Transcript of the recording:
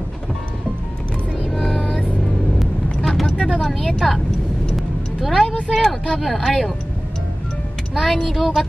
進みます。あ、マクドが見えた。ドライブスルーも多分あれよ、前に動画。